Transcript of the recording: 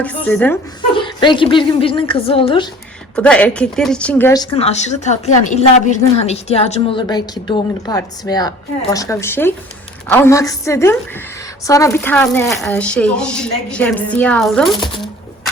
İstedim. Belki bir gün birinin kızı olur. Bu da erkekler için gerçekten aşırı tatlı. Yani illa bir gün hani ihtiyacım olur belki doğum günü partisi veya başka bir şey almak istedim. Sonra bir tane şey şemsiye aldım.